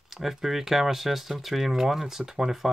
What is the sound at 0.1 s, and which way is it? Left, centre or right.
Speech, centre.